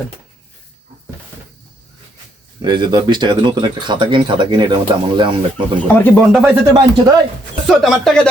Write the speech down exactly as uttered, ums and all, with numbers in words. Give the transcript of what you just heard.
এই যে ধর বিশ টাকা দিয়ে নতুন একটা খাতা কিন, খাতা কিনে এটার মধ্যে আমার লেম লেখ নতুন করে। আমার কি বন্ডা পাইছে তোর বাঞ্চ দই আমার টাকা।